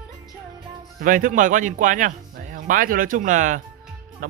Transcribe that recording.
Về hình thức mời qua nhìn qua nhá. Đấy, hàng bãi thì nói chung là nó.